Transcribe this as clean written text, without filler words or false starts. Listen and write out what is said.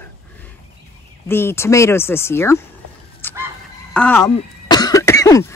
The tomatoes this year.